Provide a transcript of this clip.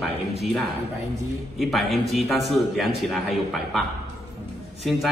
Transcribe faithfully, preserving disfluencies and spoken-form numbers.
百 mg 啦，一百 mg，一百 mg，但是量起来还有百八。现在。